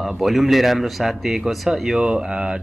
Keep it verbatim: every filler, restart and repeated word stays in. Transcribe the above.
भोल्युमले राम्रो साथ दिएको छ। यो।